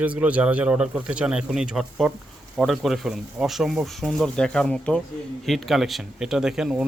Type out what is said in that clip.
ড্রেসগুলো যারা যারা অর্ডার করতে চান এখনই ঝটপট অর্ডার করে ফেলুন। অসম্ভব সুন্দর দেখার মতো হিট কালেকশন। এটা দেখেন।